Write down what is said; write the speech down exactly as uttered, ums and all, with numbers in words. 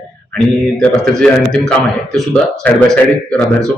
आणि त्या रस्त्याचे जे अंतिम काम आहे ते सुद्धा side by side रहदारीचं.